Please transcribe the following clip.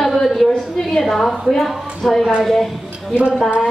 2월 16일에 나왔고요. 저희가 이제 이번 달.